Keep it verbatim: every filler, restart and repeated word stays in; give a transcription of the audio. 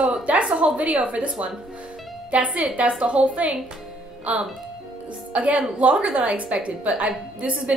So that's the whole video for this one. That's it. That's the whole thing. Um, again, longer than I expected, but I've this has been